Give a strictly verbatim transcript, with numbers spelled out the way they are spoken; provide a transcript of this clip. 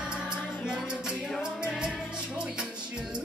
Wanna be your man. 超優秀。